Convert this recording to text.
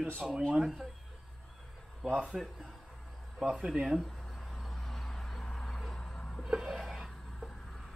This on, buff it in.